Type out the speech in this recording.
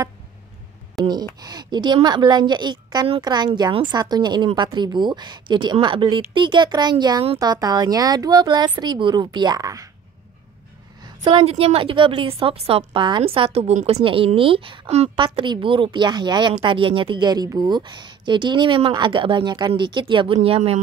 Ini. Jadi emak belanja ikan keranjang satunya ini 4.000. Jadi emak beli 3 keranjang, totalnya Rp12.000. Selanjutnya emak juga beli sop-sopan, satu bungkusnya ini Rp4.000 ya, yang tadinya 3.000. Jadi ini memang agak banyakan dikit ya bun ya.